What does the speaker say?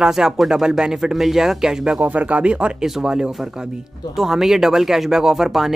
तरह से आपको डबल बेनिफिट मिल जाएगा, कैशबैक ऑफर का भी और इस वाले ऑफर का भी। तो हमें ये double cashback offer पाने।